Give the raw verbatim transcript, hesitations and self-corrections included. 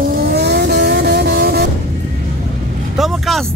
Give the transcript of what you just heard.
Tamo com as